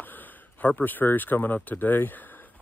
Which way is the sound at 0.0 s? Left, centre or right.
Left.